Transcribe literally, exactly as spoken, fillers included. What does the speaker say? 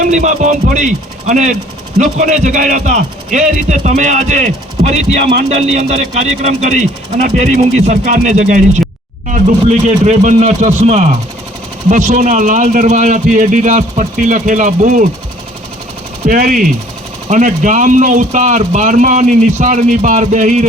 એસેમ્બલીમાં bomb ફોડી અને લોકોને જગાડ્યા હતા. એ રીતે તમે આજે ફરીથી આ માંડલની અંદર એક કાર્યક્રમ કરી અને આ બેરી મૂંગી સરકારને જગાડી છે. ડુપ્લિકેટ રેબનના ચશ્મા, બસોના લાલ દરવાજાથી એડિડાસ પટ્ટી લખેલા બૂટ પહેરી અને ગામનો ઉતાર બારમાની નિશાળની બહાર બેહી.